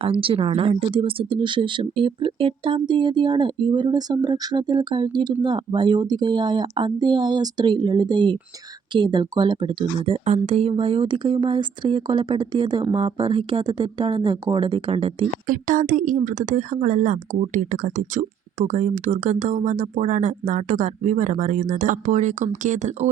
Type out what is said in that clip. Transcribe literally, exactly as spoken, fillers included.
അഞ്ചിനാണ്. രണ്ട് ദിവസത്തിനു ശേഷം ഏപ്രിൽ എട്ടാം തീയതിയാണ് ഇവരുടെ സംരക്ഷണത്തിൽ കഴിഞ്ഞിരുന്ന വയോധികയായ അന്ധയായ സ്ത്രീ ലളിതയെ കേദൽ കൊലപ്പെടുത്തുന്നത്. അന്ധയും വയോധികയുമായ സ്ത്രീയെ കൊലപ്പെടുത്തിയത് മാപ്പർഹിക്കാത്ത തെറ്റാണെന്ന് കോടതി കണ്ടെത്തി. എട്ടാം തീയതി ഈ മൃതദേഹങ്ങളെല്ലാം കൂട്ടിയിട്ട് കത്തിച്ചു. പുകയും ദുർഗന്ധവും വന്നപ്പോഴാണ് നാട്ടുകാർ വിവരമറിയുന്നത്. അപ്പോഴേക്കും കേദൽ.